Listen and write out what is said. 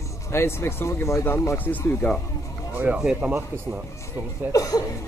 En som jeg så var i Danmark sist uke. Peter Markussen her. Står hos Peter.